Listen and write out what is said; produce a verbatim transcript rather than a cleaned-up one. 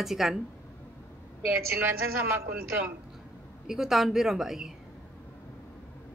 Majikan. Ya, Jinwansan sama Kwun Tong. Iku tahun piro, Mbak, iki?